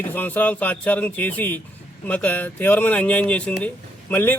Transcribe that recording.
5 సంవత్సరాలు తాత్సారం చేసి మాకు తీవ్రమైన అన్యాయం చేసింది. మళ్ళీ.